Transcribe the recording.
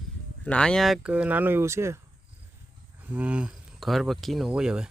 અને અહીંયા એક નાનું એવું છે ઘર પક્કીનું હોય હવે.